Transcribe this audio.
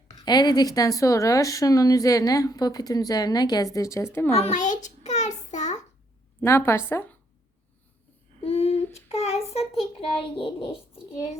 Eridikten sonra şunun üzerine, popitin üzerine gezdireceğiz, değil mi oğlum? Ama ya çıkarsa? Ne yaparsa? Çıkarsa tekrar yerleştireceğiz.